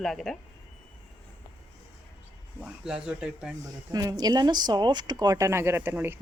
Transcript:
ಆಗಿದೆ. Palazzo type pant ಬರುತ್ತೆ. ಎಲ್ಲಾನು ಸಾಫ್ಟ್ ಕಾಟನ್ ಆಗಿರುತ್ತೆ ನೋಡಿ.